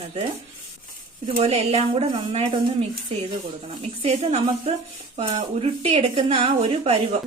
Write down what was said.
അത് ഇതുപോലെ എല്ലാം കൂടെ നന്നായിട്ടൊന്ന് മിക്സ് ചെയ്ത് കൊടുക്കണം. മിക്സ് ചെയ്ത് നമുക്ക് ഉരുട്ടിയെടുക്കുന്ന ആ ഒരു പരുവം.